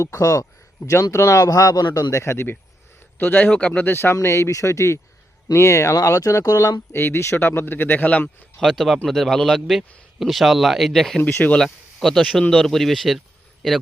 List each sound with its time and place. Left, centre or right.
0.0 s speech: left
1.9 s speech: left
3.2 s a man's voice: left
3.8 s speech: left
6.9 s speech: left
8.5 s speech: centre
11.3 s speech: centre